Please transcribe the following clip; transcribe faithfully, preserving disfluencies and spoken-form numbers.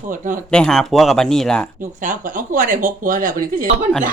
โพดเนาะ ได้หาผัวกับบัดนี้ล่ะ ลูกสาวก่อนเอาคือว่าได้หกผัวแล้วบัดนี้คือสิเอา อัน